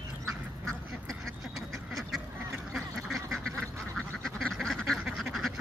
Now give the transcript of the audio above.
(no speech)